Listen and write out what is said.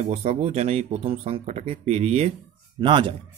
বসাবো যেন এই প্রথম সংখ্যাটাকে পেরিয়ে না যায়।